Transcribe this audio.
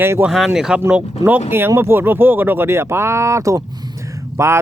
ญ่กว่าห่านนี่ครับ นก นกอีหยังมาโพดมาโพกระดกกระเดีย ปาโธ่ ปลา